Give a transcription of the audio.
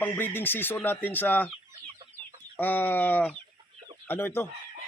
Pang breeding season natin sa ano ito?